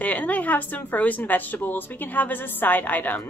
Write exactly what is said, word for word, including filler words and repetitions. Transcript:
And then I have some frozen vegetables we can have as a side item.